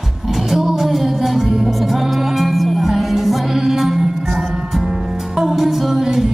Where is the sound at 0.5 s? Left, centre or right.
Centre.